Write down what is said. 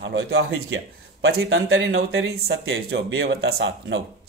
હાલો, એ તો આવી જ ગયા. પછી 3 તેરી 9 તેરી 27, જો 2 વત્તા 7 9.